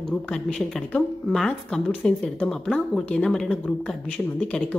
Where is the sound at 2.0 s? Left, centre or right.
Left.